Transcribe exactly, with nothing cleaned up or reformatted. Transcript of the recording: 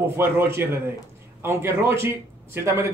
Fue Rochy R D. Aunque Rochy ciertamente